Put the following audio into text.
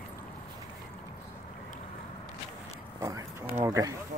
Okei.